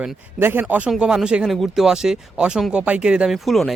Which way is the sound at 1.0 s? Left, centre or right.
Centre.